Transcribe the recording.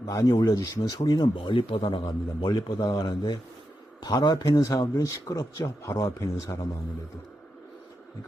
많이 올려주시면 소리는 멀리 뻗어나갑니다. 멀리 뻗어나가는데 바로 앞에 있는 사람들은 시끄럽죠. 바로 앞에 있는 사람은 아무래도. 그러니까.